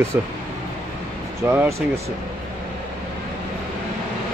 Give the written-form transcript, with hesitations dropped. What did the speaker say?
잘생겼어.